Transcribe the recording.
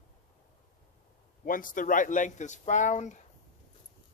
Once the right length is found,